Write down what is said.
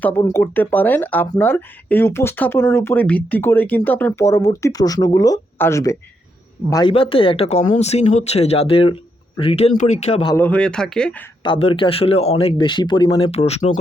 উপস্থাপন করতে পারেন, আপনার এই উপস্থাপনের উপরে ভিত্তি করে কিন্তু আপনার পরবর্তী প্রশ্নগুলো আসবে। ভাইভাতে একটা কমন সিন হচ্ছে, যাদের রিটেন পরীক্ষা ভালো হয়ে থাকে তাদেরকে আসলে অনেক বেশি পরিমাণে প্রশ্ন।